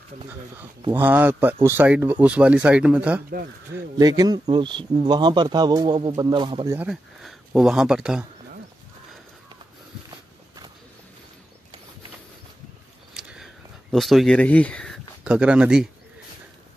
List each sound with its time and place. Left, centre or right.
0.9 s speech: centre
3.7 s speech: centre
13.1 s a sound: centre
13.9 s speech: centre